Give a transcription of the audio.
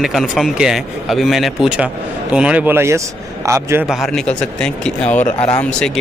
Confirm किया है, अभी मैंने पूछा तो उन्होंने बोला यस आप जो है बाहर निकल सकते हैं और आराम से।